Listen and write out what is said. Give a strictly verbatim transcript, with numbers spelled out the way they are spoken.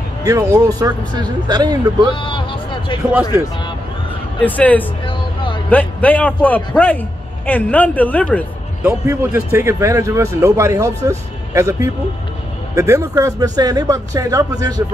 Giving oral circumcisions. That ain't in the book. Watch this. It says, they, they are for a prey, and none delivereth. Don't people just take advantage of us and nobody helps us as a people? The Democrats been saying they about to change our position.